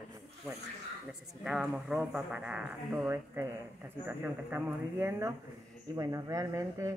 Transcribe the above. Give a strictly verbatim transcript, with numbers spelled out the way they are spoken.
Bueno, necesitábamos ropa para toda este, esta situación que estamos viviendo y bueno, realmente.